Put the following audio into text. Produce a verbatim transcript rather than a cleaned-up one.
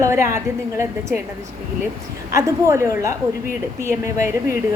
ആദ്യം നിങ്ങൾ എന്താ ചെയ്യേണ്ടതെന്ന് വെച്ചിട്ടുണ്ടെങ്കിൽ അതുപോലെയുള്ള ഒരു വീട്, P M A വൈയുടെ വീടുകൾ.